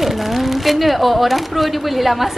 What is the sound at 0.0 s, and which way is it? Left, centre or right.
A woman's voice, centre.